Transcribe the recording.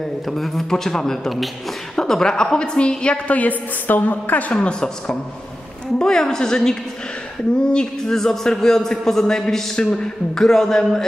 To my wypoczywamy w domu. No dobra, a powiedz mi, jak to jest z tą Kasią Nosowską? Bo ja myślę, że nikt z obserwujących poza najbliższym gronem